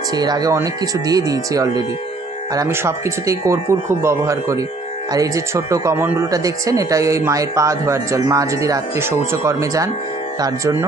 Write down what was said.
এর আগে অনেক কিছু দিয়ে দিয়েছি অলরেডি। আর আমি সব কিছুতেই কর্পূর খুব ব্যবহার করি। আর এই যে ছোট্ট কমণ্ডলুটা দেখছেন, এটাই ওই মায়ের পা ধোয়ার জল। মা যদি রাত্রে শৌচকর্মে যান তার জন্য।